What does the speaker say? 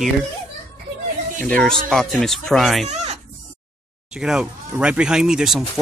Here. And there's Optimus Prime. Check it out. Right behind me, there's some.